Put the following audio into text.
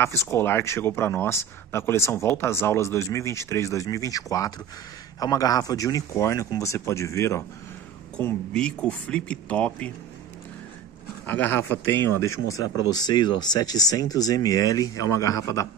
Garrafa escolar que chegou para nós, da coleção Volta às Aulas 2023-2024. É uma garrafa de unicórnio, como você pode ver, ó, com bico flip top. A garrafa tem, ó, deixa eu mostrar para vocês, ó, 700 ml. É uma garrafa da